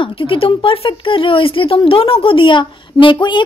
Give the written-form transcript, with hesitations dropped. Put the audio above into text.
क्योंकि तुम परफेक्ट कर रहे हो इसलिए तुम दोनों को दिया, मेरे को एक।